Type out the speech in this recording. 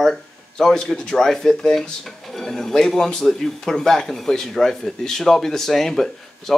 It's always good to dry fit things and then label them so that you put them back in the place you dry fit. These should all be the same, but there's